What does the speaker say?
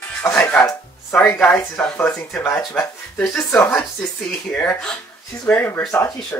Oh my god. Sorry guys if I'm posing too much, but there's just so much to see here. She's wearing a Versace shirt.